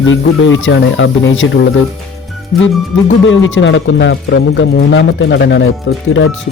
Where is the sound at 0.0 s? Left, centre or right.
Left.